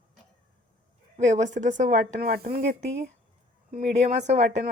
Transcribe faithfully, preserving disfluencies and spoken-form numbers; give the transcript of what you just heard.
व्यवस्थित असं वाटण वाटून घेते, मीडियम असं वाटण.